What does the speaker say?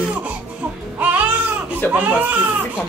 This your pampers, please. Is it?